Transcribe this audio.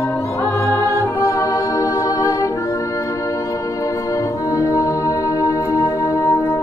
Abide with me.